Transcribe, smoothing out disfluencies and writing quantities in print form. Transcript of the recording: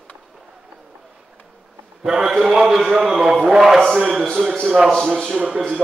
Permettez-moi de joindre ma voix à celle de Son Excellence, Monsieur le Président.